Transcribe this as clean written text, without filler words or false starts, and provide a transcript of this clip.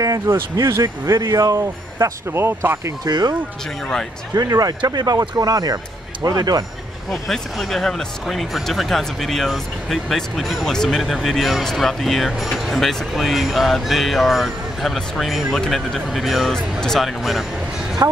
Angeles Music Video Festival, talking to Junior Wright. Junior Wright, tell me about what's going on here. What are they doing? Well, basically they're having a screening for different kinds of videos. Basically, people have submitted their videos throughout the year, and basically they are having a screening, looking at the different videos, deciding a winner. How